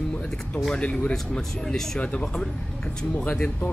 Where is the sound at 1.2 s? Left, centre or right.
Centre.